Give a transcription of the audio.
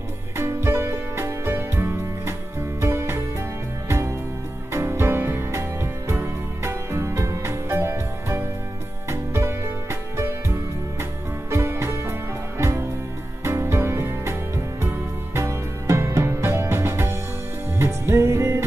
It's late in